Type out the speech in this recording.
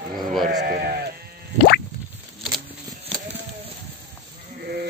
Январская.